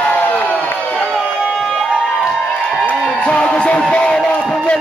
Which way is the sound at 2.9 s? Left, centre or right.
Left.